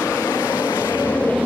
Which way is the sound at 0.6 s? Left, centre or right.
Left.